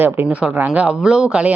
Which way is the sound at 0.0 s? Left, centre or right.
Right.